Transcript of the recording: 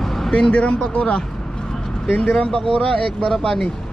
10 dirham pakora. 10 dirham pakora, ek barapani.